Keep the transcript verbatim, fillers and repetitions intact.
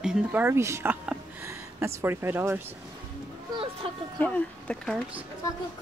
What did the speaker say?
In the Barbie shop. That's forty-five dollars. Yeah, the cars.